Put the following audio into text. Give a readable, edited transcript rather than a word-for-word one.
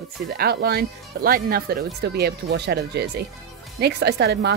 To see the outline, but light enough that it would still be able to wash out of the jersey. Next, I started marking.